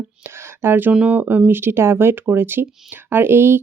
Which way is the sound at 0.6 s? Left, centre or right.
Right.